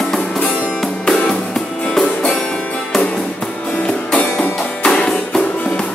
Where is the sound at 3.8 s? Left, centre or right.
Left.